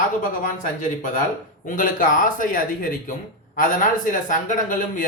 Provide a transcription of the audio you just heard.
ராகு பகவான் சஞ்சரிப்பதால் உங்களுக்கு ஆசை அதிகரிக்கும். அதனால் சில சங்கடங்களும்.